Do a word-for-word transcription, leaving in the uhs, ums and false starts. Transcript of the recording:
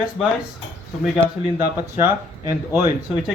Yes, guys. So may gasoline dapat siya and oil. So i-check.